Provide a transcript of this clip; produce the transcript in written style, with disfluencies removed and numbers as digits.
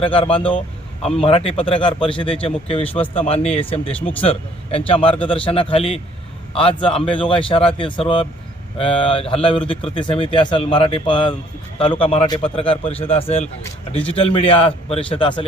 पत्रकार बांधव, मराठी पत्रकार परिषदेचे मुख्य विश्वस्त माननीय SM Deshmukh sir यांच्या मार्गदर्शनाखाली आज अंबेजोगाई शहरातील सर्व हल्लाविरोधी कृती समिती असेल, तालुका मराठी पत्रकार परिषद असेल, डिजिटल मीडिया परिषद असेल.